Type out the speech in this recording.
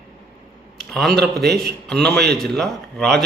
ఆంధ్రప్రదేశ్ అన్నమయ్య జిల్లా.